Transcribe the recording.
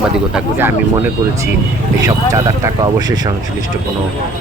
সাংবাদিকতা করে আমি মনে করেছি এসব চাঁদার টাকা অবশ্যই সংশ্লিষ্ট কোনো।